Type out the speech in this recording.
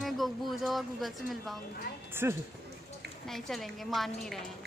मैं बूजो और गूगल से मिलवाऊंगी। नहीं चलेंगे, मान नहीं रहे हैं।